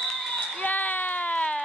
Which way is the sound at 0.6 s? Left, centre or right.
Left.